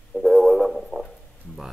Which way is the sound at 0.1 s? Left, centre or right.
Centre.